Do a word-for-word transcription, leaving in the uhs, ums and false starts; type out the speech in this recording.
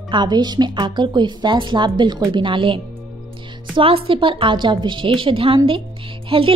आवेश में आकर कोई फैसला बिल्कुल भी ना लें। स्वास्थ्य पर आज आप विशेष ध्यान दें। हेल्दी।